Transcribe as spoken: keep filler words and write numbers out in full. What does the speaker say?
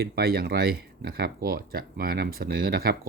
เป็นไปอย่างไรนะครับ ก็จะมานำเสนอนะครับ